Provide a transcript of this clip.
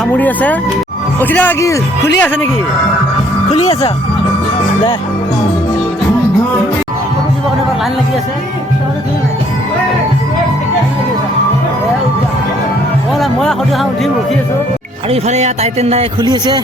সামৰি আছে। উঠি কি খুলি আছে নেকি? খুলি আছা দে। ফটো দিবৰ কাৰণে লাইন লাগি আছে। লাইন লাগি আছে। মই ফটো এখন উঠিম, ৰখি আছো। আৰু ইফালে ইয়াত টাইটেন দাই খুলি আছে।